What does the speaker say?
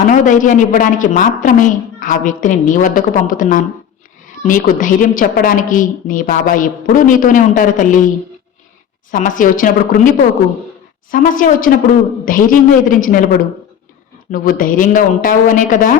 మనోధైర్యాన్ని ఇవ్వడానికి మాత్రమే ఆ వ్యక్తిని నీ వద్దకు పంపుతున్నాను. నీకు ధైర్యం చెప్పడానికి నీ బాబా ఎప్పుడూ నీతోనే ఉంటారు తల్లి. సమస్య వచ్చినప్పుడు కృంగిపోకు. సమస్య వచ్చినప్పుడు ధైర్యంగా ఎదిరించి నిలబడు. నువ్వు ధైర్యంగా ఉంటావు అనే కదా.